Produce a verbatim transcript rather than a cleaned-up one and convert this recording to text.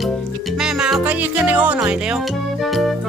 แม่มาเอาเก้าอี้ขึ้นในโอ้หน่อยเร็ว